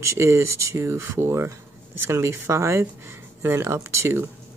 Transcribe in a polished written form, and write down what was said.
Which is 2, 4, that's going to be 5, and then up 2.